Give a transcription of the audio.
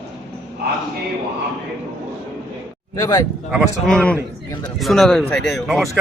আজকে वहाँ पे। আওয়াজটা শোনা যাবে? শোনা যাবে। নমস্কার।